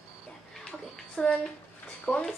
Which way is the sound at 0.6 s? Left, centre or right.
Centre.